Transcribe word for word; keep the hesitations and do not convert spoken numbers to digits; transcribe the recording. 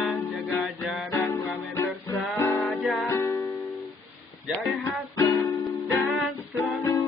Jaga jarak dua meter saja. Jaga kesehatan dan selalu.